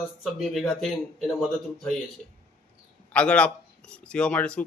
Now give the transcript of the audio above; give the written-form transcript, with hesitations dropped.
સભ્ય ભેગા થઈને એને મદદરૂપ થઈએ છીએ. આગળ આપ સેવા માટે શું?